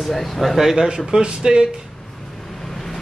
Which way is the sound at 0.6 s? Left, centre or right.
Centre.